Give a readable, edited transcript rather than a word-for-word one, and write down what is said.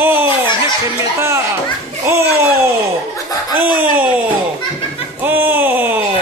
Aw hnek them leh ta. Aw aw aw.